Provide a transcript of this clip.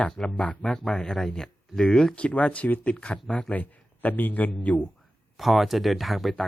ากลำบากมากมายอะไรเนี่ย หรือคิดว่าชีวิตติดขัดมากเลย แต่มีเงินอยู่ พอจะเดินทางไปต่าง